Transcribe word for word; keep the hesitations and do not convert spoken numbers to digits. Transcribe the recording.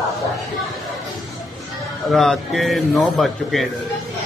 रात के नौ बज चुके हैं।